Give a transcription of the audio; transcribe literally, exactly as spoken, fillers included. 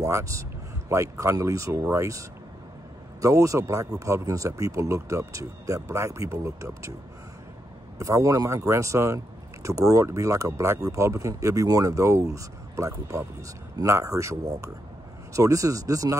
Watts, like Condoleezza Rice. Those are black Republicans that people looked up to, that black people looked up to. If I wanted my grandson to grow up to be like a black Republican, it'd be one of those black Republicans, not Herschel Walker. So this is this is not.